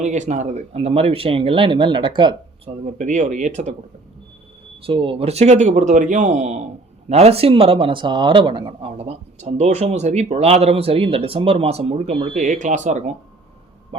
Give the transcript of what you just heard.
Communication ஆகிறது, அந்த மாதிரி விஷயங்கள்லாம் இனிமேல் நடக்காது. ஸோ அது ஒரு பெரிய ஒரு ஏற்றத்தை கொடுக்குது. ஸோ விருச்சிகத்துக்கு பொறுத்த வரைக்கும் நரசிம்மரை மனசார வணங்கணும், அவ்வளோதான். சந்தோஷமும் சரி பொருளாதாரமும் சரி இந்த டிசம்பர் மாதம் முழுக்க முழுக்க ஏ கிளாஸாக இருக்கும்.